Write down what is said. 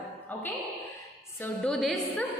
Okay, so do this.